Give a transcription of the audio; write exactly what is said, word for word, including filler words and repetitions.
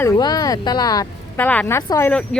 หรือว่าตลาดตลาดนัดซอย